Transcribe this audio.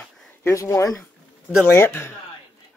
Here's one, the lamp.